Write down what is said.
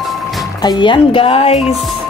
Ayan guys.